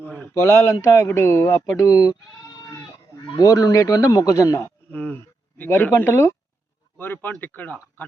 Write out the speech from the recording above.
పొలాలంతా ఇప్పుడు అప్పుడు బోర్లు ఉండేటువంటి మొక్కజొన్న, వరి పంటలు. వరి పంట ఇక్కడ.